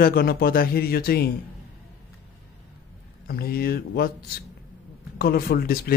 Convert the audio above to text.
गर्न पर्दाखेरि यो चाहिँ हामीले यो watch colourful display.